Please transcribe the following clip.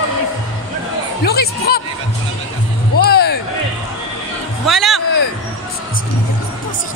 Loris propre. Ouais. Voilà. Ouais.